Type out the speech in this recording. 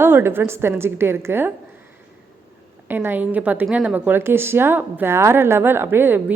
ஒரு டிஃப்ரென்ஸ் தெரிஞ்சுக்கிட்டே இருக்குது. ஏன்னா இங்கே பார்த்திங்கன்னா நம்ம கொலகேஷியா வேறு லெவல். அப்படியே.